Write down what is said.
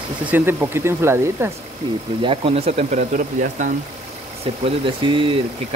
Se sienten un poquito infladitas y pues ya con esa temperatura pues ya están, se puede decir que